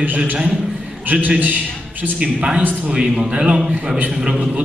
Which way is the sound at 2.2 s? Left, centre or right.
Right.